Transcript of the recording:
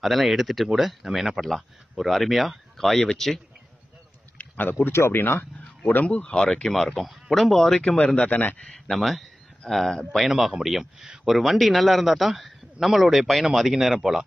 அதெல்லாம் எடுத்துட்டு கூட நம்ம என்ன பண்ணலாம், ஒரு அருமையாக காய வச்சு அதை குடித்தோம் அப்படின்னா உடம்பு ஆரோக்கியமாக இருக்கும். உடம்பு ஆரோக்கியமாக இருந்தால் தானே நம்ம பயணமாக முடியும். ஒரு வண்டி நல்லா இருந்தால் தான் நம்மளுடைய பயணம் அதிக நேரம் போகலாம்.